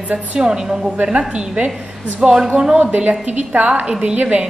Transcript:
Organizzazioni non governative svolgono delle attività e degli eventi.